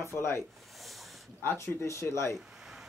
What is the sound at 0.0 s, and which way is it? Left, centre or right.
Speech, left.